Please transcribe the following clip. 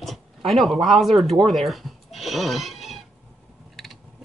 I know, but how is there a door there? Oh.